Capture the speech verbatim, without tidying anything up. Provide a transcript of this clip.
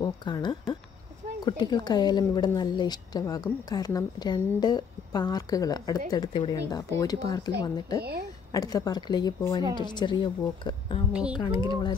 വോക്കാണ്. കുട്ടികൾക്കായാലും ഇവിടെ നല്ല ഇഷ്ടമാകും. കാരണം രണ്ട് പാർക്കുകൾ അടുത്തടുത്ത് ഇവിടെയുണ്ട്. അപ്പോൾ ഒരു പാർക്കിൽ വന്നിട്ട് അടുത്ത പാർക്കിലേക്ക് പോകാനായിട്ടൊരു ചെറിയ വോക്ക്. ആ വോക്കാണെങ്കിൽ വളരെ.